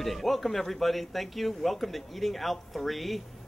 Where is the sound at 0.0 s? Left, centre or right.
Centre.